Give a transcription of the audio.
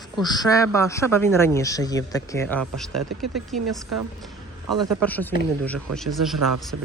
Шеба. Шеба він раніше їв такі паштетики такі м'яска, але тепер щось він не дуже хоче, зажрався.